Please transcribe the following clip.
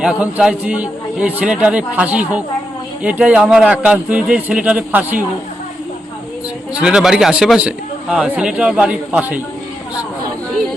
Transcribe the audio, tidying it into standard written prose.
এখন চাইছি এই ছেলেটারে ফাঁসি হোক, এটাই আমার একান্তই যে ছেলেটারে ফাঁসি হোক। ছেলেটার বাড়ি কি আশেপাশে? হ্যাঁ, ছেলেটার বাড়ির পাশেই।